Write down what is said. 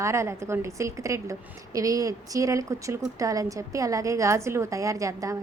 దారాలు అదిగోండి సిల్క్ థ్రెడ్లు, ఇవి చీరలు కుచ్చులు కుట్టాలని చెప్పి అలాగే గాజులు తయారు చేద్దామని.